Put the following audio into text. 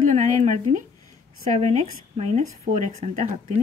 ನಾನೇನು ಮಾಡ್ತೀನಿ, 7x minus 4x ಅಂತ ಹಾಕ್ತೀನಿ.